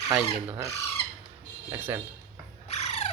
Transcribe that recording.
Fine কিন্তু। হ্যাঁ, দেখছেন?